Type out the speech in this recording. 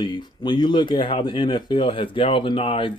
When you look at how the NFL has galvanized